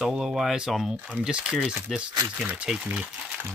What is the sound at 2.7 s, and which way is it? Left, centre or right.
Speech, centre.